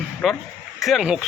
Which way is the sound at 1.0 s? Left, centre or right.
Centre.